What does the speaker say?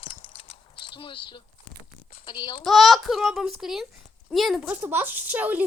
В смысле? Real? Так, робимо скрін. Ні, ну просто бачиш, ще.